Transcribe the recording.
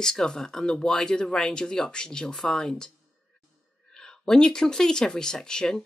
Discover and the wider the range of the options you'll find. When you complete every section,